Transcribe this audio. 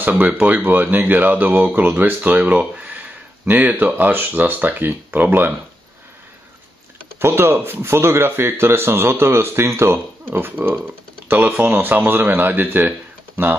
Sa bude pohybovať niekde rádovo okolo 200 eur. Nie je to až zas taký problém. Fotografie, ktoré som zhotovil s týmto telefónom, samozrejme nájdete na